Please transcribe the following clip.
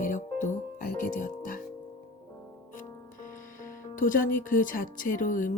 매력도 알게 되었다. 도전이 그 자체로 의미